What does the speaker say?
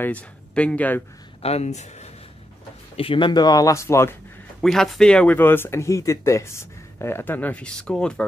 Bingo. And if you remember our last vlog, we had Theo with us and he did this. I don't know if he scored very